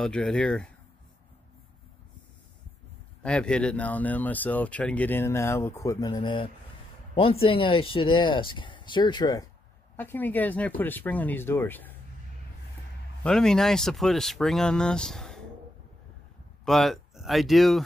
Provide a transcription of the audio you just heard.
Right here. I have hit it now and then myself, trying to get in and out of equipment and that. One thing I should ask, Surtrek, how come you guys never put a spring on these doors? Wouldn't it be nice to put a spring on this? But I do.